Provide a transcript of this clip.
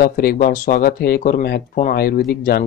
फिर एक बार स्वागत है एक और महत्वपूर्ण आयुर्वेदिक जानकारी।